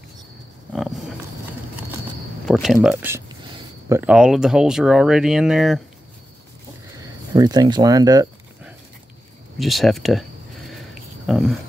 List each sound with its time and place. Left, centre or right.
2.4 s speech: centre
3.4 s a sound: right
4.0 s speech: centre
7.0 s speech: centre
9.6 s speech: centre
11.2 s speech: centre